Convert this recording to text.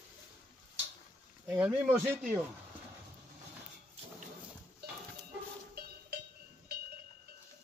En el mismo sitio.